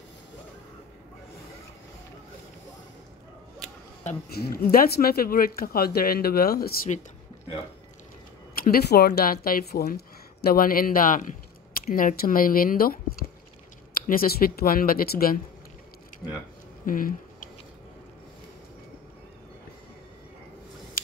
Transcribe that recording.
That's my favorite cacao there in the well. It's sweet. Yeah. Before the typhoon, the one in the near to my window. There's a sweet one, but it's gone. Yeah.